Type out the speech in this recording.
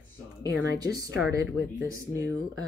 And I just started with this new